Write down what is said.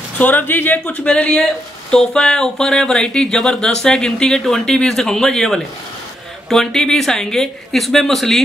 सौरभ जी ये कुछ मेरे लिए तोहफा है, ऑफर है, वैरायटी जबरदस्त है। गिनती के 20 पीस दिखाऊंगा, ये वाले 20 पीस आएंगे। इसमें मसलिन।